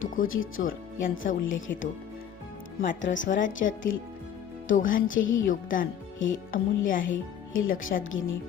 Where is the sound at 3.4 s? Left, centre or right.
Left.